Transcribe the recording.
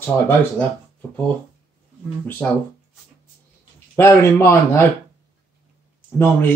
Tie both of them for poor myself. Bearing in mind though, normally.